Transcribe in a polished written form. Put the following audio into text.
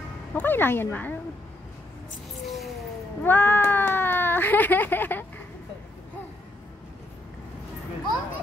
Okay lang yan, ma. Wow!